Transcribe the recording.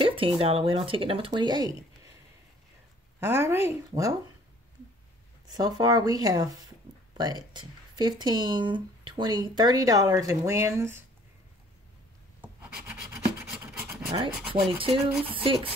$15 win on ticket number 28. All right, well, so far we have, what, 15, 20, $30 in wins. All right, 22, 6,